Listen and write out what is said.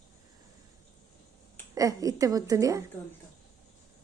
ಇತ್ತೆ ಬತ್ತುಂಡ್ಯಾ?